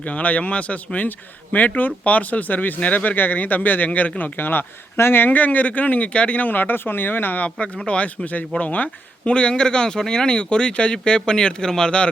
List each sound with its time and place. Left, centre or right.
0.0 s speech: left
4.2 s speech: left
6.4 s speech: left
7.8 s speech: left
9.3 s speech: left